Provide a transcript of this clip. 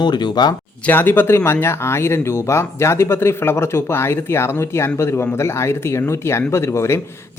രൂപ. ജാതിപത്രി മഞ്ഞ 1000 രൂപ. ജാതിപത്രി ഫ്ലവർ ചുവപ്പ് 1650 രൂപ മുതൽ 1850 രൂപ വരെയും.